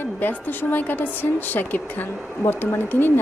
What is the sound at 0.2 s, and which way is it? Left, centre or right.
Speech, left.